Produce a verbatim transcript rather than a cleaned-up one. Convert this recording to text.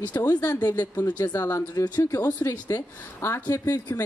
İşte o yüzden devlet bunu cezalandırıyor. Çünkü o süreçte A K P hükümeti